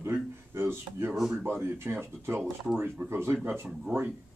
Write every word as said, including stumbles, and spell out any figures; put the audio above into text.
Do is give everybody a chance to tell the stories, because they've got some great